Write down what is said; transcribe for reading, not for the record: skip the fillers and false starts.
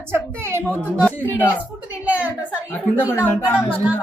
చెప్తే ఏమవుతుందో, 3 days food తినలేదంట sir. ఈ ఫుడ్ ఇలా ఉండడం వల్ల.